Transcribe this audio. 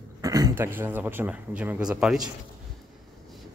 Także zobaczymy, idziemy go zapalić.